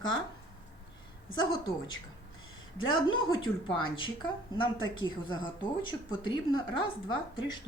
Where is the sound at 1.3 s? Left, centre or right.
Centre.